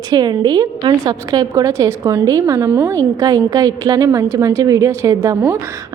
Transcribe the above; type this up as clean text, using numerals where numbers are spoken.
చేయండి and subscribe కూడా చేసుకోండి. మనము ఇంకా ఇంకా ఇట్లానే మంచి మంచి వీడియోస్ చేద్దాము.